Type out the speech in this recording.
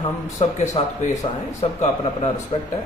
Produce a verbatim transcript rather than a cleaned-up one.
हम सबके साथ पेश आए, सबका अपना अपना रिस्पेक्ट है।